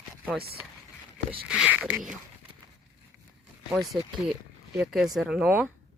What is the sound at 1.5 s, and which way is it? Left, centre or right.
Speech, centre.